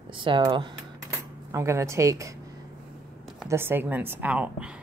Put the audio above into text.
So I'm going to take the segments out.